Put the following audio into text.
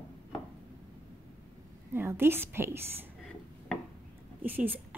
Now this piece, this is